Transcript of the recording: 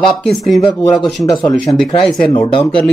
अब आपकी स्क्रीन पर पूरा क्वेश्चन का सॉल्यूशन दिख रहा है, इसे नोट डाउन कर लीजिए।